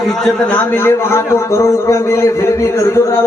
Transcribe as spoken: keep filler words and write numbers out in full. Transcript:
इज्जत ना मिले वहां तो करोड़ रुपया मिले फिर भी कर्जो।